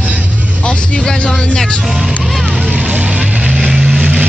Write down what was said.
I'll see you guys on the next one.